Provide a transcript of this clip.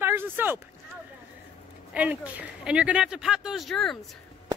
Bars of soap. And you're gonna have to pop those germs.